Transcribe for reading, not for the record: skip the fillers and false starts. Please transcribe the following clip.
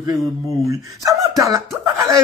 m mouri. Se mantal la, tout bagay la.